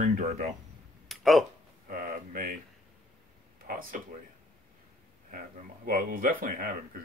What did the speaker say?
Ring doorbell. Oh. May possibly have him. Well, we'll definitely have him because